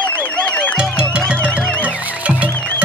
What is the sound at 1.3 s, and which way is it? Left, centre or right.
Music, left.